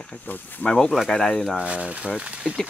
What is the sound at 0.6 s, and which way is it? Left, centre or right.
Speech, left.